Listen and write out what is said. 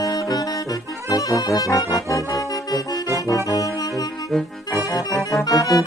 (no speech)